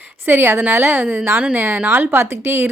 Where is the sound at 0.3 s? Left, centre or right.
Right.